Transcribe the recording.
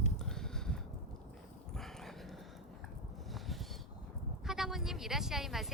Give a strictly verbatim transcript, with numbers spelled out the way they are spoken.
하다모님 이라시아이마세.